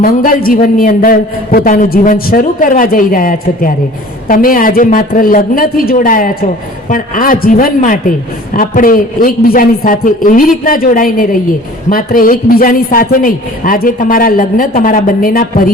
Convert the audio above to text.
મંગલ જીવનની અંદર પોતાનું જીવન શરૂ કરવા જઈ રહ્યા છો, ત્યારે તમે આજે માત્ર લગ્નથી જોડાયા છો, પણ આ જીવન માટે આપણે એકબીજાની સાથે એવી રીતના જોડાઈને રહીએ, માત્ર એકબીજાની સાથે નહીં, આજે તમારા લગ્ન તમારા બંનેના પરિવાર.